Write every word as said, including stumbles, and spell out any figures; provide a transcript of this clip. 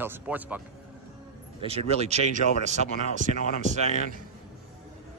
Sportsbook. They should really change over to someone else, you know what I'm saying?